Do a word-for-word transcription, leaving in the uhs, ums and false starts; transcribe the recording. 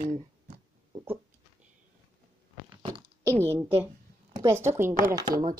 E niente, questo quindi era Timothy.